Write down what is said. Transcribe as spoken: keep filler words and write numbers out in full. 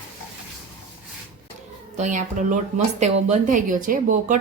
તો અહીંયા આપણો લોટ મસ્ત એવો બંધાઈ ગયો છે, બહુ.